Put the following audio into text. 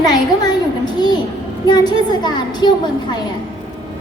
ไหนก็มาอยู่กันที่งานเทศกาลเที่ยวเมืองไทยอ่ะ